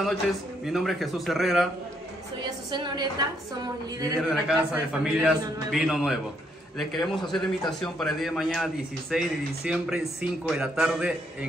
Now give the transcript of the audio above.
Buenas noches, mi nombre es Jesús Herrera. Soy Azucena Ureta, somos líderes de la Casa de Familias Vino Nuevo. Les queremos hacer la invitación para el día de mañana, 16 de diciembre, 5 de la tarde, en